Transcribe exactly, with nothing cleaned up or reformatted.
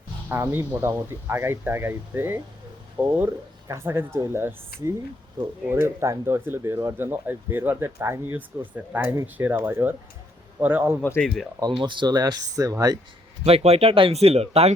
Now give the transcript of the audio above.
আমি মোটামুটি আগাইতে আগাইতে ওর কাছাকাছি চলে আসছি। তো ওরে টাইম দেওয়া হয়েছিল বের হওয়ার জন্য, ওই বের হওয়ার যে টাইম ইউজ করছে, টাইমিং সেরা ভাই ওর। ওরে অলমোস্ট এই যে অলমোস্ট চলে আসছে ভাই। ভাই কয়টা টাইম ছিল? টাইম।